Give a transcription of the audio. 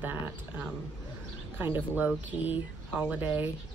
That kind of low-key holiday.